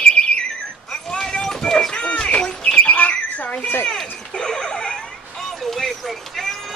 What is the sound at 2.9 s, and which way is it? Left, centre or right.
Squawk, left.